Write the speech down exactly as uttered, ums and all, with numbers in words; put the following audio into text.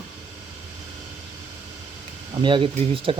আমি আগে থ্রি পিসটা।